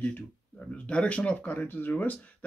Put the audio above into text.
Negative. That means direction of current is reverse.